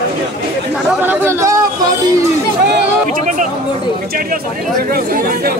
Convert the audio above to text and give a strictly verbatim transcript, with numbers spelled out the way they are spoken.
Janata party.